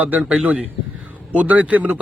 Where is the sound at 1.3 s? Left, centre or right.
Right.